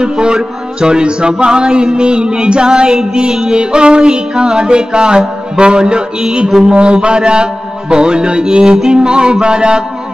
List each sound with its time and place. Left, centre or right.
0.0 s music: right